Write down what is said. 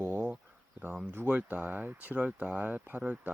그 다음 6월달, 7월달, 8월달.